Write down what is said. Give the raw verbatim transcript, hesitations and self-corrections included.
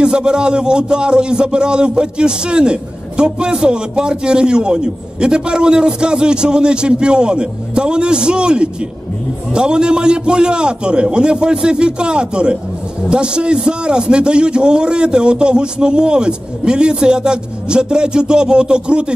Забирали в удару і забирали в Батьківщини, дописували Партії регіонів. І тепер вони розказують, що вони чемпіони. Та вони жуліки, та вони маніпулятори, вони фальсифікатори. Та ще й зараз не дають говорити, ото гучномовець, міліція так вже третю добу ото крутить.